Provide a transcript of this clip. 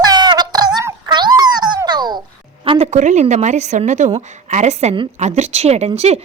அந்த குரல் இந்த மாதிரி சொன்னதும் அரசன் அதிர்ச்சி அடைஞ்சு.